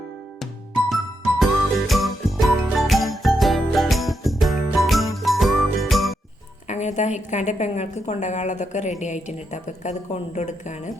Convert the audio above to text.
അങ്ങനെ ഇക്കാന്റെ പെങ്ങൾക്ക് കൊണ്ടുപോകാനുള്ളതൊക്കെ റെഡി ആയിട്ടുണ്ട് കേട്ടോ. അപ്പോൾ അത് കൊണ്ടുകൊടുക്കുകയാണ്.